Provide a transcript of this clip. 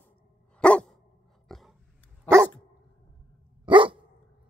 Oscar.